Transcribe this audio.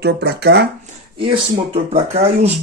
Motor para cá, esse motor para cá e os